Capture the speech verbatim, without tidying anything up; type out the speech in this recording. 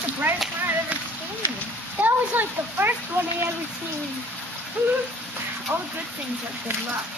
The brightest one I've ever seen. That was like the first one I ever seen. All good things are good luck.